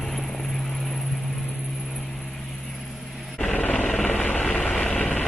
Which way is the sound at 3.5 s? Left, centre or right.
Left.